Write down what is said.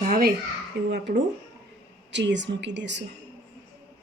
ભાવે એવું આપણું ચીઝ મૂકી દેશું.